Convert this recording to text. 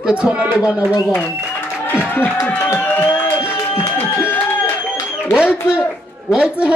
Ke tshwana le bana ba bangwe. Wa itse.